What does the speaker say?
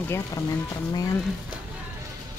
Ya, permen-permen.